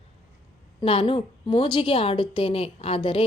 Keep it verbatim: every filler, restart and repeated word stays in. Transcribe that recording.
ನಾನು ಮೋಜಿಗೆ ಆಡುತ್ತೇನೆ, ಆದರೆ.